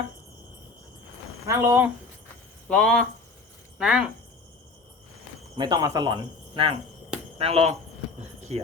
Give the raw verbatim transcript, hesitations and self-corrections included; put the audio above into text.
นั่งลง รอ นั่ง ไม่ต้องมาสลอน นั่ง นั่งลง เขี่ย